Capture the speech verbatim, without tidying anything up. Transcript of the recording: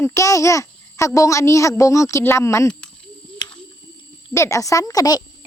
แก้เฮือผักบงอันนี้ผักบงเฮากินลำมัน เด็ดเอาสั้นก็ได้